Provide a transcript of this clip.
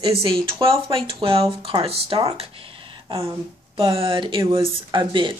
Is a 12 by 12 cardstock, but it was a bit